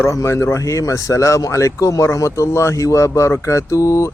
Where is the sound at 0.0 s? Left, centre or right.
Left.